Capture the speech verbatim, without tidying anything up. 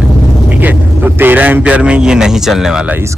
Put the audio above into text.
ठीक है। तो तेरह एम्पियर में ये नहीं चलने वाला। इस।